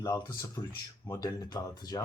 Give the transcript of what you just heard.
5603 modelini tanıtacağım.